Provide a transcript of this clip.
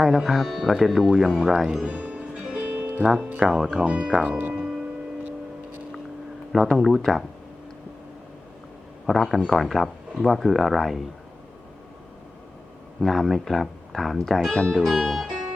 แล้วครับ เราจะดูอย่างไร รักเก่าทองเก่า เราต้องรู้จัก รักกันก่อนครับว่าคืออะไร งามไหมครับ ถามใจท่านดู